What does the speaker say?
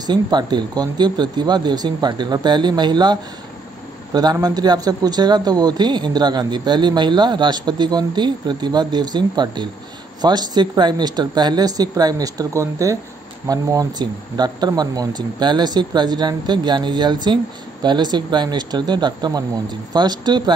सिंह पाटिल। कौन थी? प्रतिभा देव सिंह पाटिल। और पहली महिला प्रधानमंत्री आपसे पूछेगा तो वो थी इंदिरा गांधी। पहली महिला राष्ट्रपति कौन थी? Pratibha Dev Singh Patil. First Sikh prime minister, पहले सिख प्राइम मिनिस्टर कौन थे? मनमोहन सिंह, डॉक्टर मनमोहन सिंह। पहले सिख प्रेसिडेंट थे ज्ञानी जैल सिंह। पहले सिख प्राइम मिनिस्टर थे doctor Manmohan Singh. First prime